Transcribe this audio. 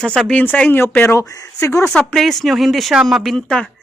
Sasabihin sa inyo, pero siguro sa place nyo hindi siya mabinta.